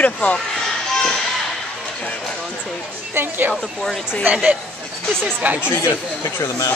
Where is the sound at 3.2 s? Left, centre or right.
Right.